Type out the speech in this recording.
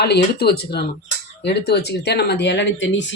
எடுத்து வச்சுக்கிறணும். எடுத்து வச்சுக்கிட்டே நம்ம அந்த இளநீ தண்ணி.